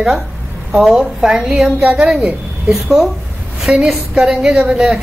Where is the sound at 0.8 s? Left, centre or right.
Centre.